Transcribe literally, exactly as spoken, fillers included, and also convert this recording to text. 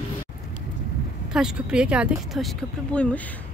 Taşköprü'ye geldik. Taşköprü buymuş.